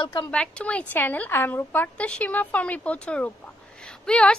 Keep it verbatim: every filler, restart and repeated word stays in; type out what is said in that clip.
Welcome back to my channel. I am Rupa Akhtar Shima from Reporter Rupa. Viewers,